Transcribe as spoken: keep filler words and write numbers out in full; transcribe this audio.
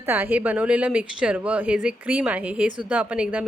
आता हे बनवलेलं मिक्सचर व हे जे क्रीम आहे हे सुद्धा आपण एकदा.